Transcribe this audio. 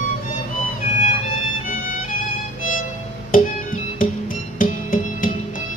(no speech)